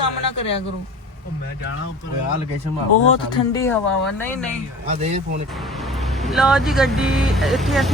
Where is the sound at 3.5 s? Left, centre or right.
Centre.